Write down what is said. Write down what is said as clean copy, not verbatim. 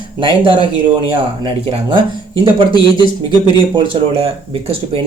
நயன்தாரா ஹீரோனியாக நடிக்கிறாங்க. இந்த படத்தை ஏஜஸ் மிகப்பெரிய போல்சலோட பிக்கஸ்ட்.